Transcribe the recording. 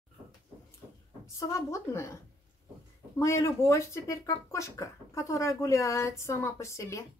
Свободная. Моя любовь теперь как кошка, которая гуляет сама по себе.